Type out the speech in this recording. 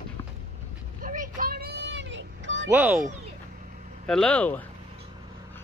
Whoa. Hello.